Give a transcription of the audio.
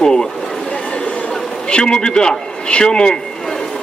В чому біда? В чому